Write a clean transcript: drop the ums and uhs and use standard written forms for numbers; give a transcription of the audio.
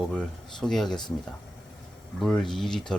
법을 소개하겠습니다. 물 2리터를.